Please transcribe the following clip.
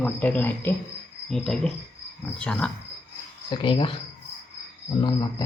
ಮೊಟ್ಟೆಗಳನ್ನ ಇಟ್ಟು ನೀಟಾಗಿ ಮಡ್ಚೋಣ. ಸೊ ಈಗ ಒಂದೊಂದು ಮೊಟ್ಟೆ.